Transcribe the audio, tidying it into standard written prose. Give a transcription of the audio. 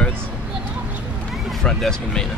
With front desk and maintenance.